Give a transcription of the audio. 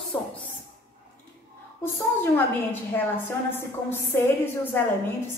Sons. Os sons de um ambiente relacionam-se com os seres e os elementos.